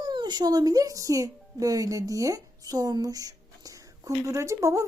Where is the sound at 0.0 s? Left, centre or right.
Right.